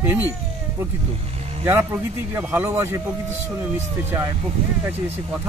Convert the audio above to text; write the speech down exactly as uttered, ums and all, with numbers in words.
প্রেমিক প্রকৃত, যারা প্রকৃতিকে ভালোবাসে, প্রকৃতির সঙ্গে মিশতে চায়, প্রকৃতির কাছে এসে কথা।